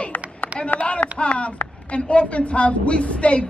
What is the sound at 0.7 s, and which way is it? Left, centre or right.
Speech, left.